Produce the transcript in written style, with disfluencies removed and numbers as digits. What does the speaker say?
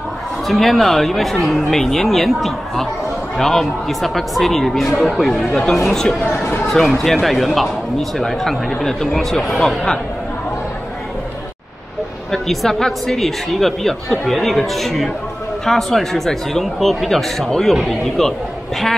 今天呢，因为是每年年底啊，然后 Desa Park City 这边都会有一个灯光秀，所以我们今天带元宝，我们一起来看看这边的灯光秀好不好看。那 Desa Park City 是一个比较特别的一个区，它算是在吉隆坡比较少有的一个。